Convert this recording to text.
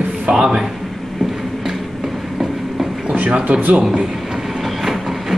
Fame. Oh, c'è un altro zombie.